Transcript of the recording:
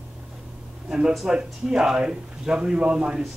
And let's let Ti, WL minus